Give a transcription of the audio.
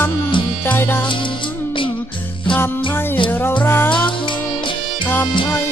ำใจดำทำให้เรารัก ทำให้